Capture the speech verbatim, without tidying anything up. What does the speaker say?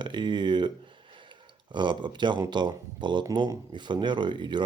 І е, обтягнута полотном, і фанерою, і.